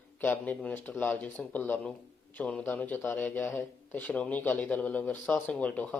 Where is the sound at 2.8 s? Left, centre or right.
Left.